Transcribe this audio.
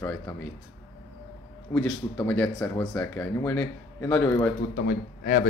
Rajta mit. Úgy is tudtam, hogy egyszer hozzá kell nyúlni. Én nagyon jól tudtam, hogy el